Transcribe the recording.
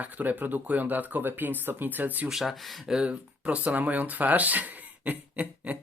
Które produkują dodatkowe 5 stopni Celsjusza prosto na moją twarz.